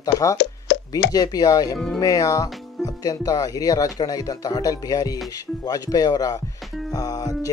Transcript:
ಬಿಜೆಪಿಯ ಹೆಮ್ಮೆಯ ಅತ್ಯಂತ ಹಿರಿಯ ರಾಜಕಾರಣಿಯಾಗಿದ್ದಂಥ ಅಟಲ್ ಬಿಹಾರಿ ವಾಜಪೇಯಿ ಅವರ.